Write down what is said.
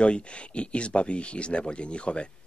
Njoj i izbavi ih iz nevolje njihove.